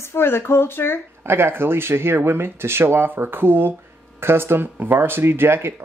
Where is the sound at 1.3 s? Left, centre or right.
Right.